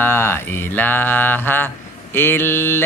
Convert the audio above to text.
ইলাহা ইল্লা।